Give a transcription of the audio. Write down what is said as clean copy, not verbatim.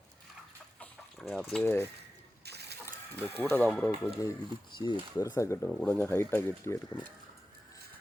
அப்படியே இந்த கூடை தான் ப்ரோ கொஞ்சம் இடித்து பெருசாக கட்டணும், கொஞ்சம் ஹைட்டாக கட்டி எடுக்கணும்.